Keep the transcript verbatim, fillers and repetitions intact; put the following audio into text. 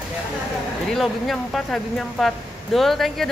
Jadi low beamnya empat, high beamnya empat. Dul, thank you.